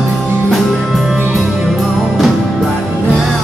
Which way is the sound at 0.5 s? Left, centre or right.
Centre.